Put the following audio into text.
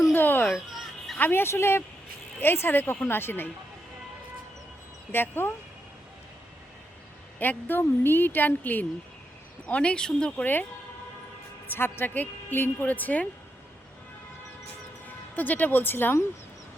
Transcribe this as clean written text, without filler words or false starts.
সুন্দর। আমি আসলে এই ছাদে কখনো আসি নাই। দেখো একদম neat and clean, অনেক সুন্দর করে ছাদটাকে ক্লিন করেছে। তো যেটা বলছিলাম,